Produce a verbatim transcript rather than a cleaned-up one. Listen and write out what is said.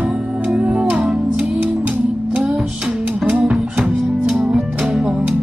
终于忘记你的时候，你出现在我的梦。